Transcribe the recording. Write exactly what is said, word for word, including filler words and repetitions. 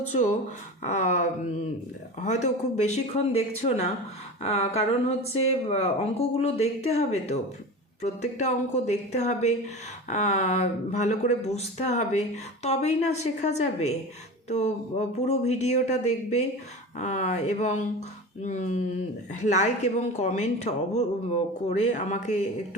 হয়তো খুব বেশিক্ষণ দেখছো না, কারণ হচ্ছে অঙ্কগুলো দেখতে হবে তো, প্রত্যেকটা অঙ্ক দেখতে হবে, ভালো করে বুঝতে হবে, তবেই না শেখা যাবে। তো পুরো ভিডিওটা দেখবে এবং লাইক এবং কমেন্ট অব করে আমাকে একটু।